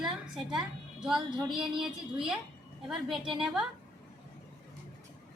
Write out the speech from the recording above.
সেটা জল ঝরিয়ে নিয়েছি ধুয়ে, এবার বেটে নেব।